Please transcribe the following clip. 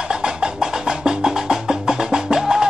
(no speech)